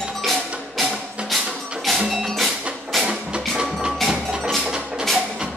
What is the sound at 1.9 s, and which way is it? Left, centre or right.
Music, centre.